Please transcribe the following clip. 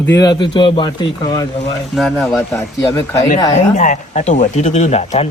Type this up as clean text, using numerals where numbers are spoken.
અડધી રાતે તો બાટી ખાવા જવાય. ના ના, વાત સાચી. અમે ખાઈને આયા. આ તો વધી તો કીધું નાથાન.